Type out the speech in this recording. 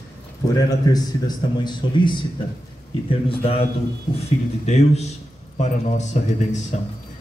Por ela ter sido esta mãe solícita e ter nos dado o Filho de Deus para a nossa redenção.